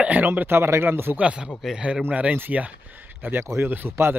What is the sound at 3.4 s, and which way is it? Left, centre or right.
Speech, right.